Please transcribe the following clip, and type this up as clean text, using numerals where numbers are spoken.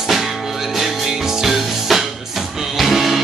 See what it means to the silver spoon.